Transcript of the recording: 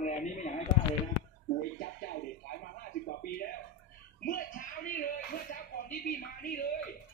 แรมนี้ไม่อยากให้พลาดเลยนะก๋วยจั๊บเจ้าเด็ดขายมา50 กว่าปีแล้ว เมื่อเช้านี้เลย เมื่อเช้าก่อนที่พี่มานี่เลย